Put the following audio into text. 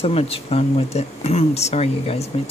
So much fun with it. Sorry, you guys, my